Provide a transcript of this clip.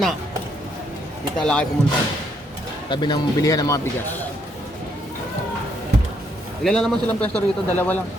Na. Dito ala kayo pumunta. Tabi ng bilihan ng mga bigas. Ilan lang naman silang pwesto rito? Dalawa lang.